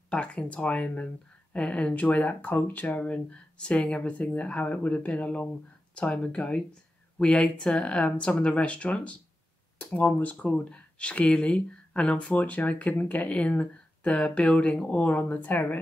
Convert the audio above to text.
Back in time and enjoy that culture and seeing everything that how it would have been a long time ago. We ate at some of the restaurants. One was called Shkili, and unfortunately I couldn't get in the building or on the terrace.